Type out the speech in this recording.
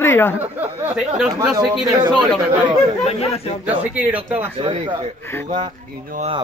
Arriba. No se quiere ir solo, me parece. No se quiere ir octava solo. Le dije, jugá y no.